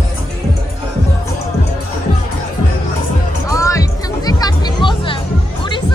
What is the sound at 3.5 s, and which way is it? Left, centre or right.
Music, centre.